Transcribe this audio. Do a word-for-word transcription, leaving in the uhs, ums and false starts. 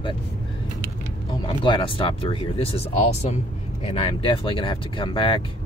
But oh, I'm glad I stopped through here. This is awesome, and I am definitely gonna have to come back.